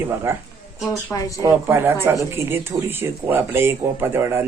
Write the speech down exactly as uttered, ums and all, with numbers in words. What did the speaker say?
बघा. कोळपायचे. कोळपायला चालू केली थोडीशी कोळापला एक वापा तेवढा.